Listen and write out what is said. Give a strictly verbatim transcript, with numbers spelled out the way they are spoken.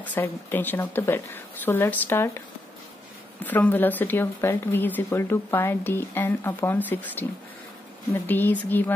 Side tension of the belt. So let's start from velocity of belt. V is equal to pi d n upon sixty. The d is given.